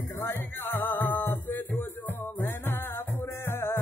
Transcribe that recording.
खाएगा पे जो मैनापुर।